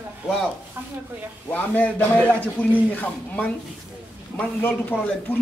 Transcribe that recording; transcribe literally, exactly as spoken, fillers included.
Waaw. Xam nga ko yow. Waaw, mais damay laajte pour nit ñi xam. Man man loolu du problème pour.